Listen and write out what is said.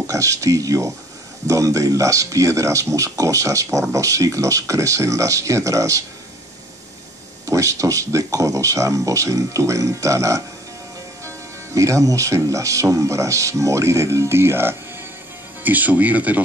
Castillo, donde en las piedras musgosas por los siglos crecen las hiedras, puestos de codos ambos en tu ventana, miramos en las sombras morir el día y subir de los